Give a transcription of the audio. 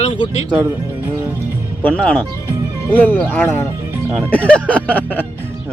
കുട്ടി. പെണ്ണാണോ? ഇല്ല ഇല്ല, ആണ് ആണ്. ആണ്.